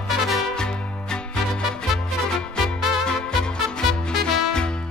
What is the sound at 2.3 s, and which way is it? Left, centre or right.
Music, centre.